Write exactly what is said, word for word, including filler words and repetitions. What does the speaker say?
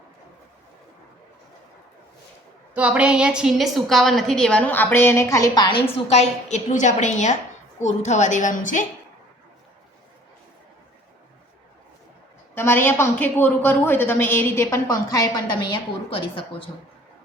તો આપણે અહીંયા છીણને સુકાવા નથી દેવાનું, આપણે એને ખાલી પાણી સુકાય એટલું જ આપણે અહીંયા કોરું થવા દેવાનું છે. તમારે અહીંયા પંખે કોરું કરવું હોય તો તમે એ રીતે પણ પંખાએ પણ તમે અહીંયા કોરું કરી શકો છો.